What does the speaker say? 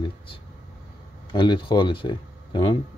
قلت خالص اهي، تمام.